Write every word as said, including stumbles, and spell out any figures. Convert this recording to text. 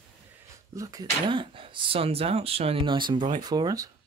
Look at that. Sun's out, shining nice and bright for us.